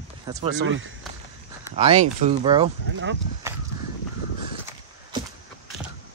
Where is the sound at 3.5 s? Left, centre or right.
Centre.